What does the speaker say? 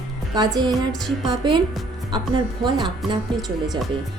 কাজে এনার্জি পাবেন, আপনার ভয় আপনা আপনি চলে যাবে।